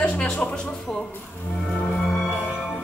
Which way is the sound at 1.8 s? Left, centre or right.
Centre.